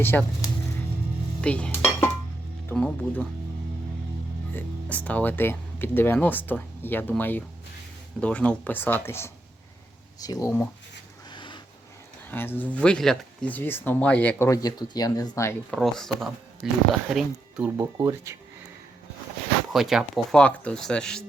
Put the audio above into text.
Тому буду ставити під 90, я думаю, должно вписатись в цілому. Вигляд, звісно, має, як вроді тут, я не знаю, просто там люта хрень, турбокорч. Хоча по факту все ж.